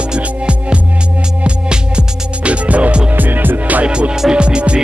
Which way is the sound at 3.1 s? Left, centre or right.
Right.